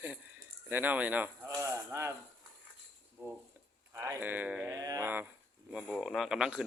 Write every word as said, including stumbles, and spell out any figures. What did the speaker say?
ได้เนาะมื้อนี้เนาะ เออมา โบกพาย เออมามาโบกเนาะกำลังขึ้น.